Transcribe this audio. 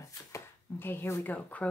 Okay, here we go.